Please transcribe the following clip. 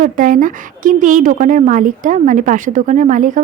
তাই না? কিন্তু এই দোকানের মালিকটা, মানে পাশের দোকানের মালিক।